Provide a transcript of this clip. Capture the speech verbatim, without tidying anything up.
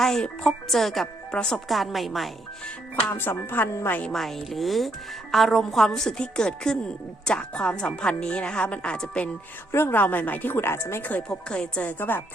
ได้พบเจอกับประสบการณ์ใหม่ ๆ ความสัมพันธ์ใหม่ ๆ หรืออารมณ์ความรู้สึกที่เกิดขึ้นจากความสัมพันธ์นี้นะคะ มันอาจจะเป็นเรื่องราวใหม่ ๆ ที่คุณอาจจะไม่เคยพบเคยเจอก็แบบ